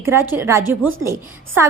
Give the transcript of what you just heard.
Raje Bhosale.